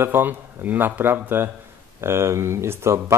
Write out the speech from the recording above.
Telefon naprawdę jest to